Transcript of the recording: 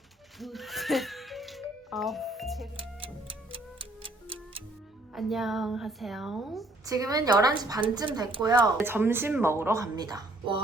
아우, 안녕하세요. 지금은 11시 반쯤 됐고요. 점심 먹으러 갑니다. 와.